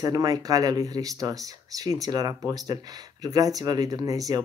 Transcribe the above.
Numai calea lui Hristos. Sfinților Apostoli, rugați-vă lui Dumnezeu.